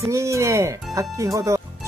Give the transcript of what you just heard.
次にね、先ほど。